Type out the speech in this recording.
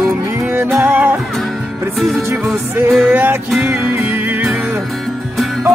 Ilumina, preciso de você aqui.